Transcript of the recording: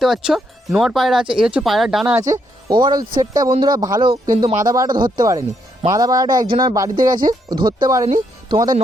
পাচ্ছ নর পায়রা আছে, এই হচ্ছে পায়রার ডানা আছে। ওভারঅল সেটটা বন্ধুরা ভালো, কিন্তু মাদা পায়রাটা ধরতে পারেনি। মাদা পায়রাটা একজনের বাড়িতে গেছে, ধরতে পারেনি। তোমাদের।